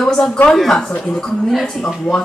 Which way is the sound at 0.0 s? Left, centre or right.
Centre.